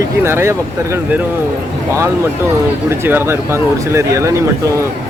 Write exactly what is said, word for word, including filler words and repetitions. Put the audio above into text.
இன்னைக்கு நிறைய பக்தர்கள் வெறும் பால் மட்டும் குடிச்சு விரதம் இருப்பாங்க. ஒரு சிலர் இளநீ மட்டும்.